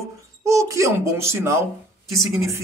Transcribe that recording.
O que é um bom sinal, que significa